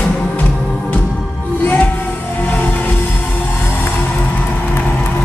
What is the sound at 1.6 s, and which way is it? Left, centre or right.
Music, left.